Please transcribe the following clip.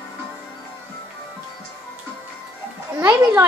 Maybe